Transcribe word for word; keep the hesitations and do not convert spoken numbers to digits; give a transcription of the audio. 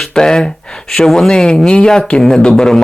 Те, що вони ніякі не добермани.